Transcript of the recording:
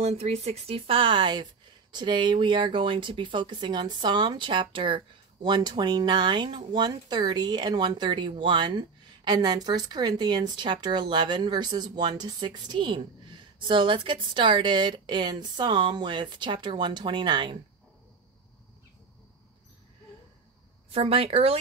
In 365. Today we are going to be focusing on Psalm chapter 129, 130, and 131, and then 1 Corinthians chapter 11, verses 1 to 16. So let's get started in Psalm with chapter 129. From my early